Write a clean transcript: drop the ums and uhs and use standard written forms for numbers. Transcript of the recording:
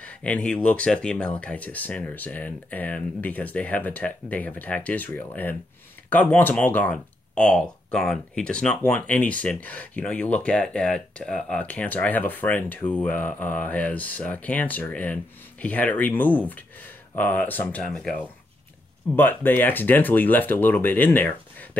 And he looks at the Amalekites as sinners, and because they have attacked Israel, and God wants them all gone. All gone. He does not want any sin. You know, you look at cancer. I have a friend who has cancer, and he had it removed some time ago, but they accidentally left a little bit in there.